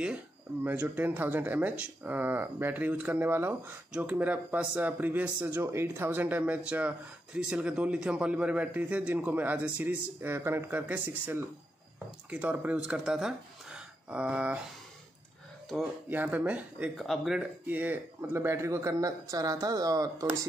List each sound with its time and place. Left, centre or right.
0.7 s speech: centre
3.9 s speech: centre
16.1 s speech: right
16.9 s speech: centre
17.4 s speech: right